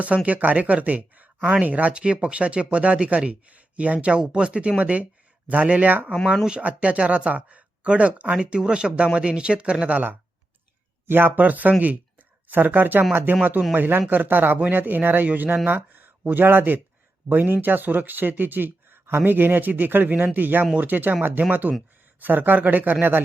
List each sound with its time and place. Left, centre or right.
0.0 s speech: right
8.4 s speech: right
11.0 s speech: right
11.3 s speech: right
19.0 s speech: right
19.3 s speech: right